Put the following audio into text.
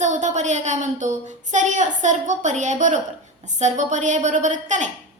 चौथा पर्याय काय म्हणतो? सर्व पर्याय बरोबर. सर्व पर्याय बरोबर आहेत का नाही?